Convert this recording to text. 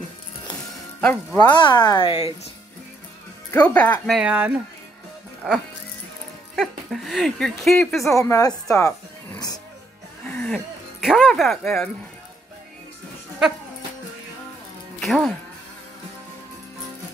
All right. Go, Batman. Oh. Your cape is all messed up. Come on, Batman. Come on.